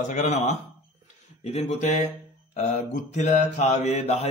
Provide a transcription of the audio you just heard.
කරනවා. ඉතින් පුතේ ගුත්තිල කාව්‍යයේ 10.